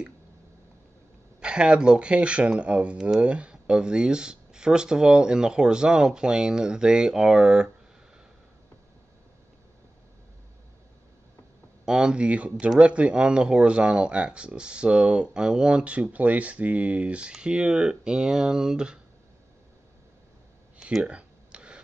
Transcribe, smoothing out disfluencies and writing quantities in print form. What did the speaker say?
Pad location of these. First of all, in the horizontal plane, they are directly on the horizontal axis. So I want to place these here and here.